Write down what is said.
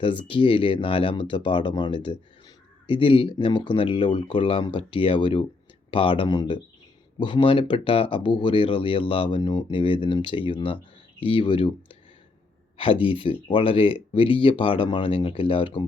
തസ്കിയയിലെ നാലാമത്തെ പാഠമാണിത്. ഇതിൽ നമുക്ക് നല്ല ഉൾക്കൊള്ളാൻ പറ്റിയ ഒരു പാഠമുണ്ട്. ബഹുമാനപ്പെട്ട അബൂ ഹുറൈറ റളിയല്ലാഹു അൻഹു നിവേദനം ചെയ്യുന്ന ഈ ഒരു ഹദീസ് വളരെ വലിയ പാഠമാണ് ഞങ്ങൾക്കെല്ലാവർക്കും.